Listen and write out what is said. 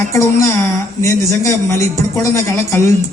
అక్కడ ఉన్న నేను నిజంగా మళ్ళీ ఇప్పుడు కూడా నాకు అలా కళ్ళు.